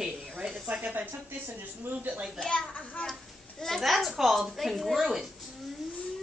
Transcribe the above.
Right? It's like if I took this and just moved it like that. Yeah, uh-huh. So that's called congruent.